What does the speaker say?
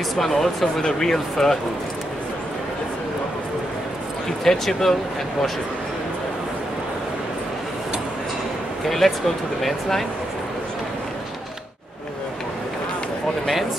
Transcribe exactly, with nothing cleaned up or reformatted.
This one also with a real fur hood. Detachable and washable. Okay, let's go to the men's line. For the men's,